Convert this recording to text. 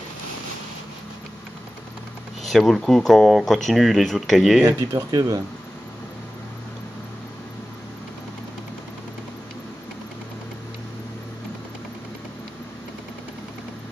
Si ça vaut le coup qu'on continue les autres cahiers. Il y a un Piper Cub.